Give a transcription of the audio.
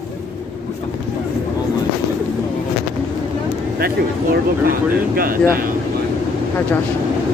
That shit was horrible content. God Yeah. damn. Hi, Josh.